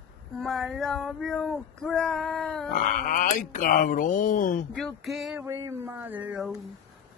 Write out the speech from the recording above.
My love you proud. Ay, cabrón. You carry my love.